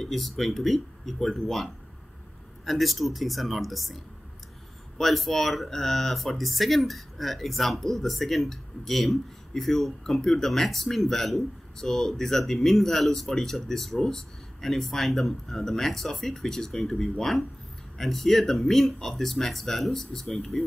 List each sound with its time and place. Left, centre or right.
0.0 s speech: centre